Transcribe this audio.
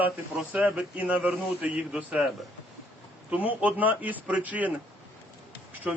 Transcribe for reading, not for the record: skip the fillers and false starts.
Про себе і навернути їх до себе. Тому одна із причин, що